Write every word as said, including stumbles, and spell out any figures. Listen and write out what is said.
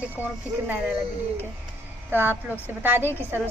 के कोनो फिक्र नहीं रहेला वीडियो के। तो आप लोग से बता दें कि सरोज।